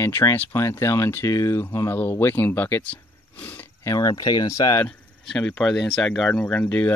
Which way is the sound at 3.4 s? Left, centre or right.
Left.